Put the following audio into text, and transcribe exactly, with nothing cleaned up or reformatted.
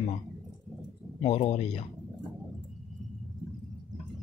مرورية.